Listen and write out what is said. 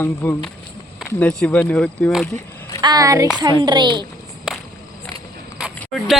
भुंग नशिबाने होती माझी. RX 100.